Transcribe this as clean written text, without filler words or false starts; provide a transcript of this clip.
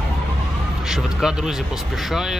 Швидка, друзі, поспішає.